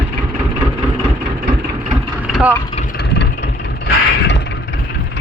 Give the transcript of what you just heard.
O.